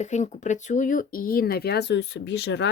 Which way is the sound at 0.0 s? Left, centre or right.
Left.